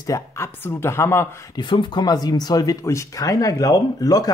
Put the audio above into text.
Der absolute Hammer. Die 5,7 Zoll wird euch keiner glauben. Locker.